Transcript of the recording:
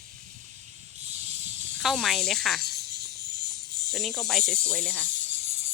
เข้าใหม่เลยค่ะ ตัวนี้ก็ใบสวยๆเลยค่ะ